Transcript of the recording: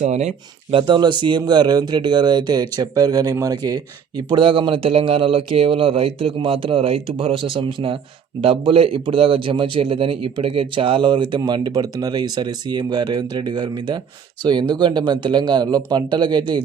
అని గతంలో సీఎం గారు రేవంత్ రెడ్డి గారు అయితే చెప్పారు. కానీ మనకి ఇప్పుడు దాకా మన తెలంగాణలో కేవలం రైతులకు మాత్రం రైతు భరోసా సంబంధించిన డబ్బులే ఇప్పుడు దాకా జమ చేయలేదని ఇప్పటికే చాలా వరకు అయితే మండిపడుతున్నారు ఈసారి సీఎం గారు రేవంత్ రెడ్డి గారి మీద. సో ఎందుకంటే మన తెలంగాణలో పంటలకైతే.